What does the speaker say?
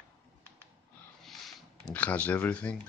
It has everything.